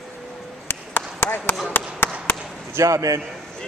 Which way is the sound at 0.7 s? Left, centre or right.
Left.